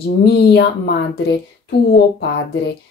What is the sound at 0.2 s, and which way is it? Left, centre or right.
Speech, left.